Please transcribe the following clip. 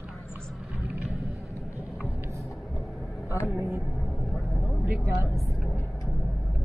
Amém. Obrigada, Senhor.